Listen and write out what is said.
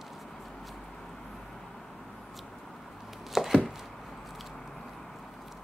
(no speech)